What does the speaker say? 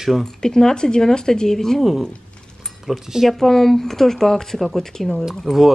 Еще. 15,99. Ну, практически. Я, по-моему, тоже по акции какой-то кинула его.